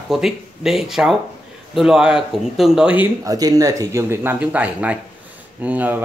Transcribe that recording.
Acoustic DX6, đôi loa cũng tương đối hiếm ở trên thị trường Việt Nam chúng ta hiện nay.